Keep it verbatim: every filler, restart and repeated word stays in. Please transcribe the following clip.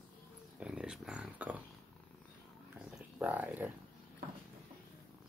And there's Blanco. And there's Ryder.